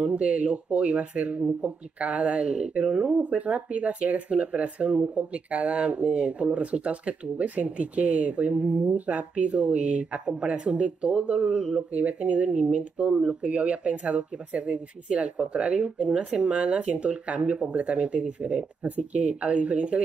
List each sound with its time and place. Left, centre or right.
0.0 s speech: right
11.9 s speech: right